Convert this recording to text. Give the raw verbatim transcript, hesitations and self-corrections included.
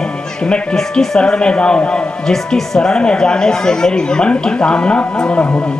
कि मैं किसकी शरण में जाऊं जिसकी शरण में जाने से मेरी मन की कामना पूर्ण होगी।